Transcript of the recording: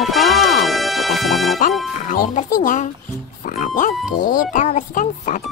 Friend, kita sudah menemukan air bersihnya. Saatnya kita membersihkan satu.